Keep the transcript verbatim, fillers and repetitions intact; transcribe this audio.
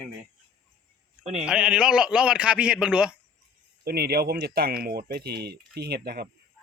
ตัวนี้ อันนี้อันนี้ลองลองลองวัดค่า pH เบิ่งดู ตัวนี้เดี๋ยวผมจะตั้งโหมดไปที่ pH นะครับ